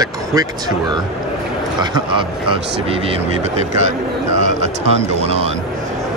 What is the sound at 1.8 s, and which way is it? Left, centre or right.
Speech, centre.